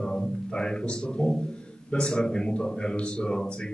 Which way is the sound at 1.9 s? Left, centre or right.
Left.